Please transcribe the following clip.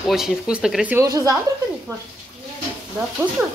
Очень вкусно, красиво. Вы уже завтракали, Маша? Да, вкусно?